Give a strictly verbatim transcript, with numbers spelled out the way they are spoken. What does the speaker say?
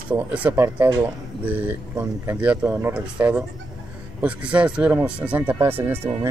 Ese apartado de con candidato no registrado, pues quizás estuviéramos en Santa Paz en este momento.